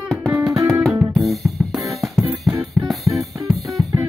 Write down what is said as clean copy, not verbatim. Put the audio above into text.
(no speech)